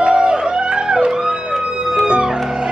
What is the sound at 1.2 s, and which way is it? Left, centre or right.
Music, right.